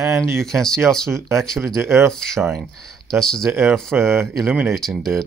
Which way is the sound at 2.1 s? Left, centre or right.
Centre.